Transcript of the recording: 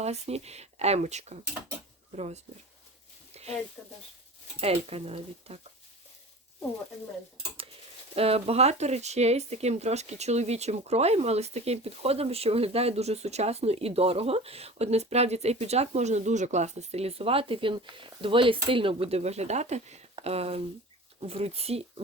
Класні. Емочка розмір. Елька даже. Елька навіть так. О, МЛ. Багато речей з таким трошки чоловічим кроєм, але з таким підходом, що виглядає дуже сучасно і дорого. От насправді цей піджак можна дуже класно стилізувати, він доволі стильно буде виглядати в руці.